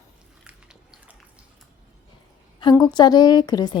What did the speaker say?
한국자를 그르세요.